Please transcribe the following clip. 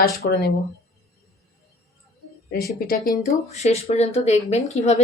করে নেব। রেসিপিটা কিন্তু শেষ পর্যন্ত দেখবেন কিভাবে।